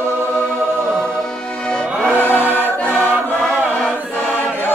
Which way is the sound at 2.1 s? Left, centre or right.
Left.